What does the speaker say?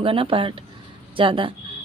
होगा ना पार्ट ज़्यादा।